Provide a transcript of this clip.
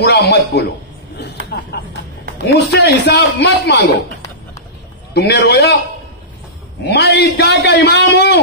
बुरा मत बोलो, मुझसे हिसाब मत मांगो। तुमने रोया, मैं ईदगाह का इमाम हूं।